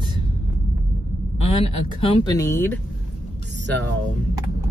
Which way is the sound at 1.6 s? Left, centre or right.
Left.